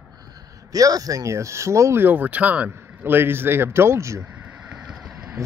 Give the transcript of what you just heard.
The other thing is, slowly over time, ladies, they have told you.